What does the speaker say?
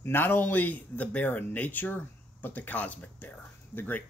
Not only the bear in nature, but the cosmic bear, the great